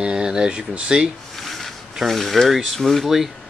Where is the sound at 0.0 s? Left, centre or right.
Right.